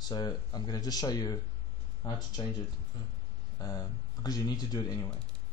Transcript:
So I'm going to just show you how to change it, because you need to do it anyway.